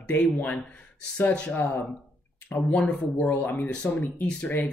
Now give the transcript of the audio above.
Day one, such a wonderful world. I mean, there's so many Easter eggs.